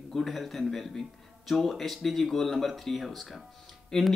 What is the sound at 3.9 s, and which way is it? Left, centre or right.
Speech, centre.